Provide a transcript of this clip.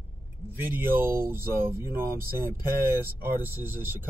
Videos of, you know what I'm saying, past artists in Chicago.